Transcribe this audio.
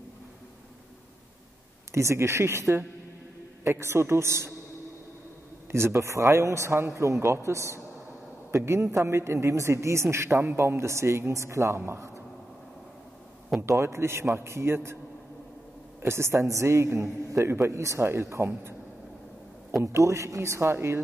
Diese Geschichte, Exodus, diese Befreiungshandlung Gottes, beginnt damit, indem sie diesen Stammbaum des Segens klar macht und deutlich markiert, es ist ein Segen, der über Israel kommt und durch Israel.